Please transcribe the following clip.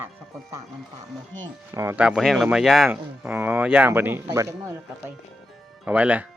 ากสะกอน ตากมันตากบ่แห้ง อ๋อ ตากบ่แห้งแล้วมาย่าง อ๋อ ย่างบัดนี้ ไปจักหน่อยแล้วก็ไป เอาไว้แหละ